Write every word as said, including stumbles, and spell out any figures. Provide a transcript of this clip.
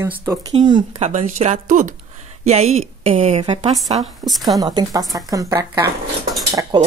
Uns toquinhos, acabando de tirar tudo. E aí, é, vai passar os canos, ó. Tem que passar cano pra cá, pra colocar.